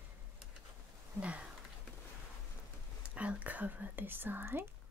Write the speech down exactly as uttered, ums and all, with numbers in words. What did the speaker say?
Now, I'll cover this eye.